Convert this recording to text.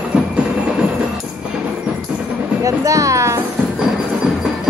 Ganda.